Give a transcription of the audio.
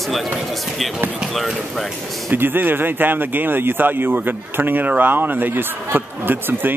Like we just forget what we learned in practice. Did you think there was any time in the game that you thought you were turning it around and they just did some things?